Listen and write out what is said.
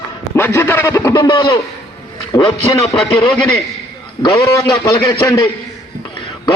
మధ్యతరగతి కుటుంబాలు వచ్చిన ప్రతి రోగిని గౌరవంగా పలకరించండి.